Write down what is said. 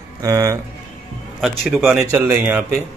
अच्छी दुकानें चल रही हैं यहाँ पे।